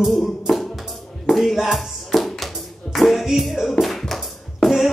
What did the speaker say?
Relax. Yeah, you.